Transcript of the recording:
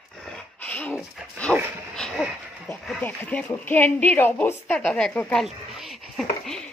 How how how, দেখো দেখো দেখো ক্যান্ডির অবস্থাটা দেখো কাল।